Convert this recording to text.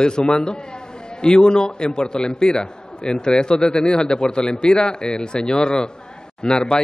Ir sumando, y uno en Puerto Lempira. Entre estos detenidos, el de Puerto Lempira, el señor Narvay.